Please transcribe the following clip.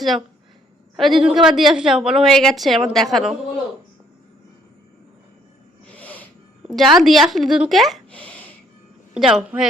যাও, ওই দিদুনকে আবার দিয়ে আসো, যাও, বলো হয়ে গেছে আমার দেখানো। যা দিয়ে আসো দিদুনকে, যাও, হয়ে।